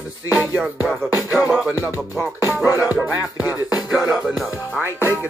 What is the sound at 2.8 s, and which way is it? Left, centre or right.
Music, right.